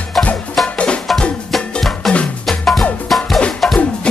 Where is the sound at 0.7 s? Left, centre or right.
Left.